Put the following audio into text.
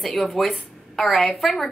Sent you a voice or a friend request.